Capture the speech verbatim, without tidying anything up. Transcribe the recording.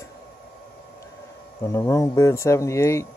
The Maroon Bin seventy-eight.